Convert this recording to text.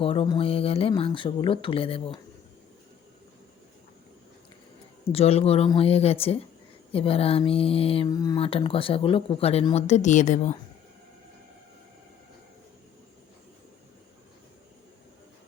গরম হয়ে গেলে মাংসগুলো তুলে দেব। জল গরম হয়ে গেছে, এবার আমি মাটন কষাগুলো কুকারের মধ্যে দিয়ে দেব।